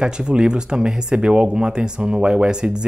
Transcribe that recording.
Aplicativo Livros também recebeu alguma atenção no iOS